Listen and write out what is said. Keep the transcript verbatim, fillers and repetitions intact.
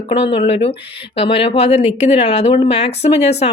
കൊടുക്കണമെന്നുള്ളൊരു മനോഭാവത്തിൽ നിൽക്കുന്ന ഒരാളാണ്. അതുകൊണ്ട് മാക്സിമം ഞാൻ.